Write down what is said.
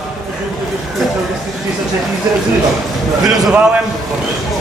Wyluzowałem.